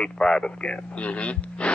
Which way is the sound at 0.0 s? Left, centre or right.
Centre.